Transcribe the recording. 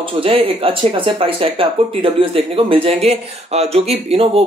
हो जाए। एक अच्छे खासे प्राइस टैग पे आपको TWS देखने को मिल जाएंगे, जो कि वो।